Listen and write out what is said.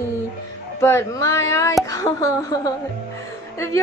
But my iKON. If you